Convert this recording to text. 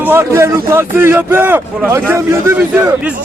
Var diyen utansın yapıyor. Hakem yedi bizi. Biz.